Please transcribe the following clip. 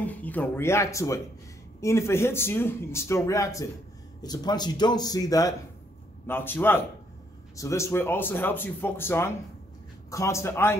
You can react to it. Even if it hits you, you can still react to it. It's a punch you don't see that knocks you out. So this way also helps you focus on constant eye.